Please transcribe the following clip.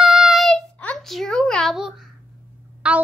I'm Drew Rebel.